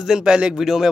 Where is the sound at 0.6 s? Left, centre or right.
Centre.